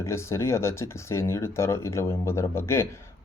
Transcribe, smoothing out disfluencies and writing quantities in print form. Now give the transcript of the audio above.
ಸರಿಯಾದ ಚಿಕಿತ್ಸೆ ನೀಡುತ್ತಾರೋ ಇಲ್ಲವೋ ಎಂಬುದರ ಬಗ್ಗೆ.